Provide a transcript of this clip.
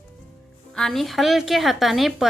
आणि हलके हाताने.